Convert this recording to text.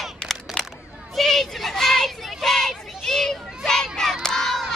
T to the A to the K to the E, take that ball.